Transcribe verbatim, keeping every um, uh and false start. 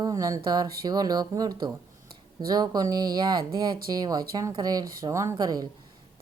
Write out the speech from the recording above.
नंतर शिवलोक मिळतो. जो कोणी या अध्यायाचे वाचन करेल, श्रवण करेल.